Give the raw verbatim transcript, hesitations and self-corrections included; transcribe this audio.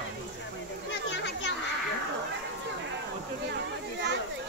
你有听到它叫吗？